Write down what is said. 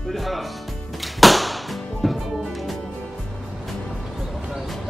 それで離す。